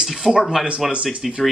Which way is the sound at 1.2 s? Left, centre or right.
Centre.